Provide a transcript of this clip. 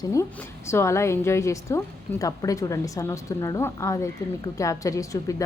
So అలా enjoy చేస్తూ ఇంకా అప్పుడే చూడండి సన్ వస్తున్నాడు. అదైతే మీకు క్యాప్చర్ చేసి చూపిద్దాం.